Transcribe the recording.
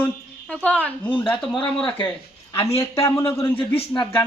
কোন? মুন্ডা তো মরা মরা কে। আমি একটা মনে করেন যে বিশ্বনাথ গান।